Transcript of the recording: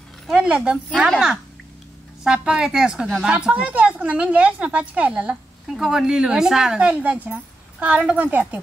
ఏం లేద్దాం అమ్మ సప్పగా అయితే వేసుకుందాం. సప్పగా అయితే వేసుకుందాం. మేము లేసిన పచ్చికాయలలో ఇంకొక నీళ్ళు కాయలు దంచిన కావాలంటే కొంత ఎత్తాయి.